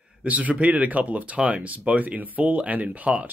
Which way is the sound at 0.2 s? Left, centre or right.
Right.